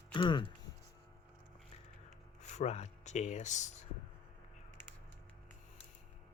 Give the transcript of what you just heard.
ฟราเจส